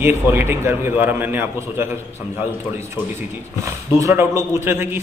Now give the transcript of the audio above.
ये forgetting curve के द्वारा मैंने आपको सोचा था समझा दूँ थोड़ी छोटी सी चीज़। दूसरा डाउट लोग पूछ रहे थे कि।